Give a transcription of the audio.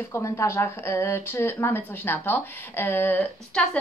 W komentarzach, czy mamy coś na to. Z czasem.